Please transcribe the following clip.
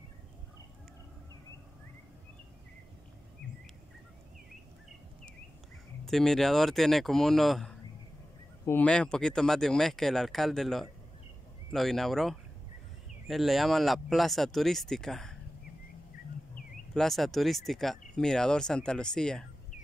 Este mirador tiene como un mes, un poquito más de un mes que el alcalde lo inauguró. Él le llaman la Plaza Turística. Plaza Turística Mirador Santa Lucía.